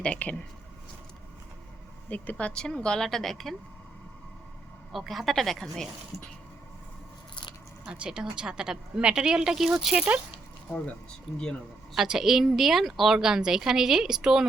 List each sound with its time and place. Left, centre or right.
0.0 s speech: left
2.0 s speech: left
2.5 s a woman's voice: centre
4.9 s a woman's voice: centre
7.9 s speech: centre
11.3 s a woman's voice: centre
11.9 s speech: centre